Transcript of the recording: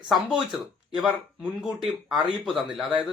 സംഭവിച്ചതും ഇവർ മുൻകൂട്ടി അറിയിപ്പ് തന്നില്ല. അതായത്